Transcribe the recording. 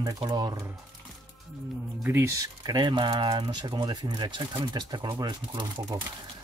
De color gris, crema, no sé cómo definir exactamente este color, pero es un color un poco